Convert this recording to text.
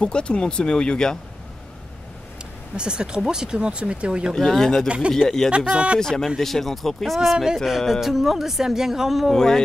Pourquoi tout le monde se met au yoga? Mais ça serait trop beau si tout le monde se mettait au yoga. Il y a de plus en plus, il y a même des chefs d'entreprise qui se mettent. Tout le monde, c'est un bien grand mot. Hein.